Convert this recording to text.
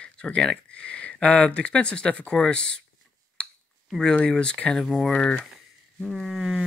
It's organic. The expensive stuff, of course, really was kind of more.